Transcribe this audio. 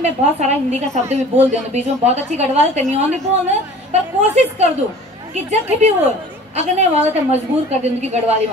मैं बहुत सारा हिंदी का शब्द भी बोल दूँ बीच में, बहुत अच्छी गढ़वाली ते नहीं आंदी बोलना, पर कोशिश कर दूँ कि जख भी हो अगने वाला ते मजबूर कर दूँ कि गढ़वाली।